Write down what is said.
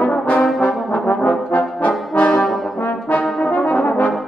(no speech)